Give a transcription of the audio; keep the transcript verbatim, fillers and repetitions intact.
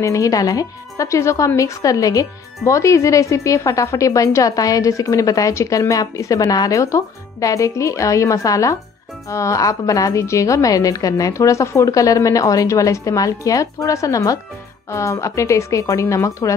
नहीं डाला है। सब चीज़ों को हम मिक्स कर लेंगे। बहुत ही इजी रेसिपी है, फटाफट ये बन जाता है। जैसे कि मैंने बताया चिकन में आप इसे बना रहे हो तो डायरेक्टली ये मसाला आप बना दीजिएगा और मैरिनेट करना है। थोड़ा सा फूड कलर मैंने ऑरेंज वाला इस्तेमाल किया है, थोड़ा सा नमक अपने टेस्ट के अकॉर्डिंग नमक थोड़ा।